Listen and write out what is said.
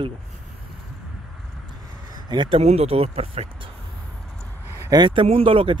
Algo. En este mundo todo es perfecto. En este mundo lo que